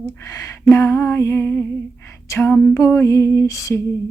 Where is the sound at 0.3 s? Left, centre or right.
Left.